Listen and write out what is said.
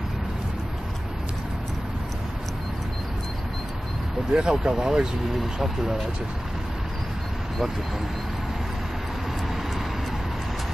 Podjechał kawałek, żeby nie musiał tyle lecieć. Bardzo fajnie.